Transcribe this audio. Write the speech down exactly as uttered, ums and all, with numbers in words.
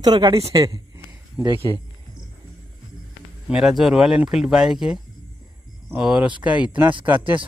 तो गाड़ी से देखिए मेरा जो royal Enfield bike है और उसका इतना स्क्रैचेस।